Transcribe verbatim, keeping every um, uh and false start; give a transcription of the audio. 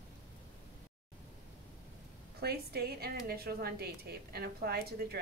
Place date and initials on date tape and apply to the dress.